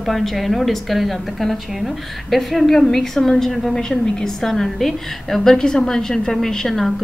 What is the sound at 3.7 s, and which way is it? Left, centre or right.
A woman's voice, centre.